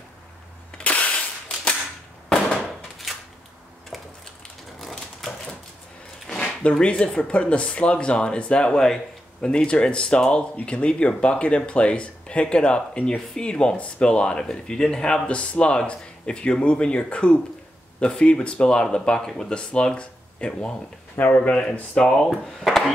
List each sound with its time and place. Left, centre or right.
0.8 s cap gun: left
2.2 s fireworks: centre
3.1 s a sound: centre
6.8 s speech: left; by 22.9 s centre